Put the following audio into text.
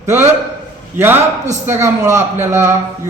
तर या पुस्तकामुळं आपल्याला.